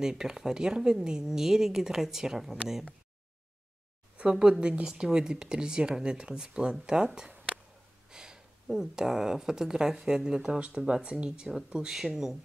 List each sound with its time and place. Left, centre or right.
0.0 s speech: centre
4.2 s speech: centre